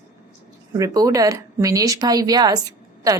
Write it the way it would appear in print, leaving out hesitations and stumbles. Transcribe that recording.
Reporter મિનેશભાઈ Vyas.